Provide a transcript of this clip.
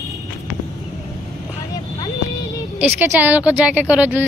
इसके चैनल को जाके करो जल्दी।